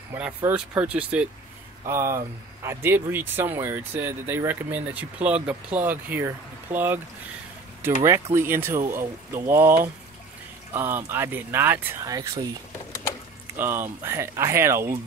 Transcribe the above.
When I first purchased it, I did read somewhere it said that they recommend that you plug the plug here, the plug directly into the wall. I did not. I actually I had a